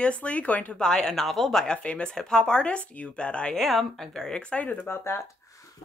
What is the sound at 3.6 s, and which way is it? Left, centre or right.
A woman's voice, centre.